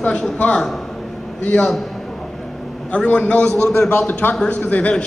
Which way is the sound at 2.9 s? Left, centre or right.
Left.